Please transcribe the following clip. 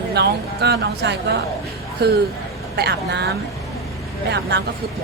น้องชายก็คือไปอาบน้ำก็คือ